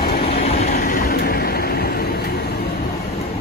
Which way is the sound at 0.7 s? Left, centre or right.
Left.